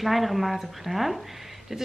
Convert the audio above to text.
Kleinere maat heb gedaan. Dit